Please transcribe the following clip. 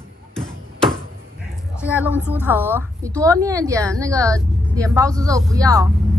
现在弄猪头，你多面点，那个脸包子肉不要。